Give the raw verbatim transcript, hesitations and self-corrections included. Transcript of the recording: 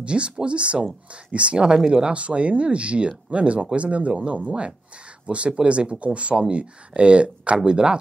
Disposição. E sim, ela vai melhorar a sua energia. Não é a mesma coisa, Leandrão? Não, não é. Você, por exemplo, consome é, carboidrato,